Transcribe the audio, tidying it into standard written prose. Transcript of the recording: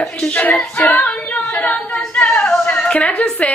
Just shut up, shut up. Can I just say